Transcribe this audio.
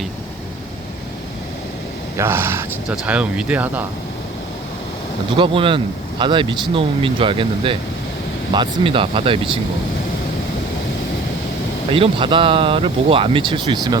야, 진짜 자연 위대하다. 누가 보면 바다에 미친놈인 줄 알겠는데 맞습니다. 바다에 미친 거. 이런 바다를 보고 안 미칠 수 있으면.